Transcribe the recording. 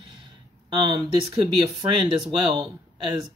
This could be a friend as well as.